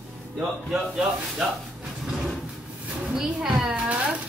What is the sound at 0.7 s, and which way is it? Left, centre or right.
Speech, centre.